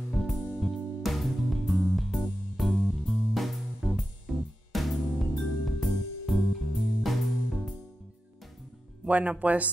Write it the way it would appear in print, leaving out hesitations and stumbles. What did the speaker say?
Bueno, pues